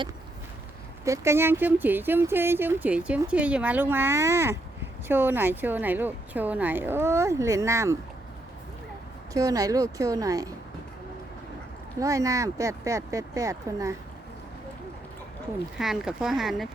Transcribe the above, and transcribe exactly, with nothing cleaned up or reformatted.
เป็ดก็ย่างชุ่มฉุยชุ่มชุยชุ่มฉุยชุ่มชุยอยู่มาลูกมา โชว์หน่อยโชว์หน่อยลูกโชว์หน่อยโอ้ยเล่นน้ำ โชว์หน่อยลูกโชว์หน่อย ลอยน้ำแปดแปดแปดแปดพุ่นนะ พุ่นหานกับพ่อหานนะ